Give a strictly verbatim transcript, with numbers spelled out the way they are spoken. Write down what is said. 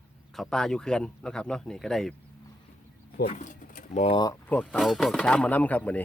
เขาป่าอยู่เขื่อนเนาะครับเนาะนี่ก็ได้ พวก หมอพวกเตาพวกชามมานำครับมื้อนี้